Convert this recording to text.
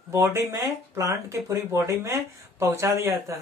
Body में, plant के पूरी बॉडी में पहुंचा दिया जाता है।